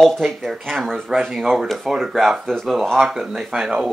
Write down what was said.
All take their cameras rushing over to photograph this little hawklet, and they find out, oh,